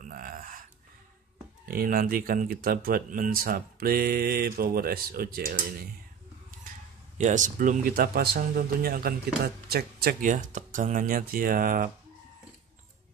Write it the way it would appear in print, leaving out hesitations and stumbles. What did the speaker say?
Nah, ini nanti kan kita buat mensuplai power SOCL ini. Ya, sebelum kita pasang tentunya akan kita cek-cek ya tegangannya tiap.